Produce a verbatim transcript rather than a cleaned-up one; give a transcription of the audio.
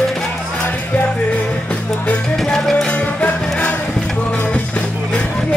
Kwiaty, to też diabeł, karty, ale miłość.